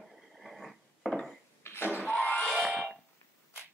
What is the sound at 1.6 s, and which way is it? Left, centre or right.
Cough, left.